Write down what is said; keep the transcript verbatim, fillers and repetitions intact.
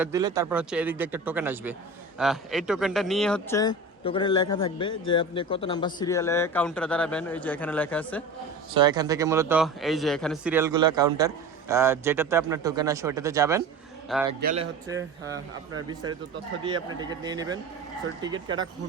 দিলে তারপর হচ্ছে এদিক দিয়ে একটা টোকেন আসবে। আহ, এই টোকেনটা নিয়ে হচ্ছে টোকেনে লেখা থাকবে যে আপনি কত নাম্বার সিরিয়ালে কাউন্টারে দাঁড়াবেন, এই যে এখানে লেখা আছে। সো এখান থেকে মূলত এই যে এখানে সিরিয়ালগুলো কাউন্টার, যেটাতে আপনার টোকেন আসে ওইটাতে যাবেন। আহ, গেলে হচ্ছে আহ, আপনার বিস্তারিত তথ্য দিয়ে আপনি টিকিট নিয়ে নেবেন। সো টিকিট কাটা খুব।